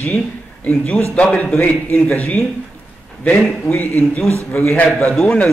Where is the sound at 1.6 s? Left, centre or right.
Left.